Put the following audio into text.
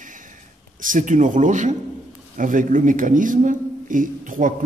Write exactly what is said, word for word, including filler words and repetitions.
C'est une horloge avec le mécanisme et trois